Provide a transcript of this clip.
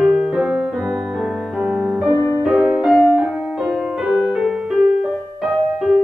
(no speech)